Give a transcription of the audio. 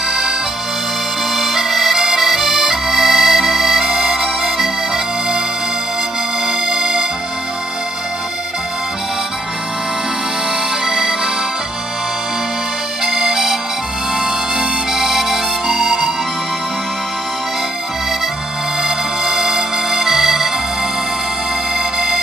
(no speech)